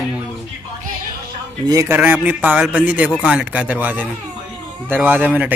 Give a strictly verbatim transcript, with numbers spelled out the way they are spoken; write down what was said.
मोलू ये कर रहे हैं अपनी पागलपंती। देखो कहाँ लटका है दरवाजे में, दरवाजे में लटका।